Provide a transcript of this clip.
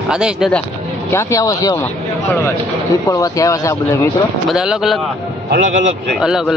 આદેશ દાદા, ક્યાંથી આવો સેવામાં? પીપળવાથી આવ્યા છે આ બધા મિત્રો. બધા અલગ અલગ અલગ અલગ છે. અલગ.